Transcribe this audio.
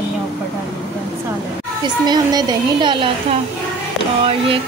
ऊपर डालूँगा सालन। इसमें हमने दही डाला था और ये।